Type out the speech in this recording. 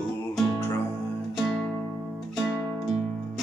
Cry.